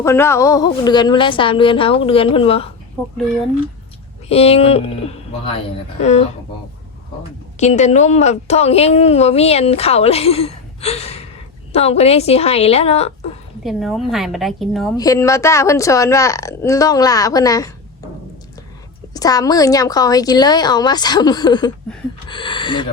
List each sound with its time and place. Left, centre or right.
0.0 s a woman's voice: centre
4.3 s a woman's voice: centre
7.5 s a woman's voice: centre
13.7 s a woman's voice: centre
19.1 s a woman's voice: centre